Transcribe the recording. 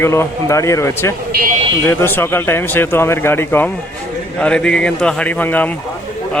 এগুলো দাঁড়িয়ে রয়েছে। যেহেতু সকাল টাইম সেহেতু আমের গাড়ি কম। আর এদিকে কিন্তু হাড়িভাঙ্গা আম।